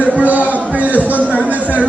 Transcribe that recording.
ఎప్పుడో అప్పు చేసుకొని తరిమేశారు.